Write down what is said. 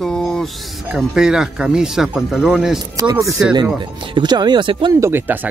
Camperas, camisas, pantalones, todo lo que sea de trabajo. Escuchame, amigo, ¿hace cuánto que estás acá?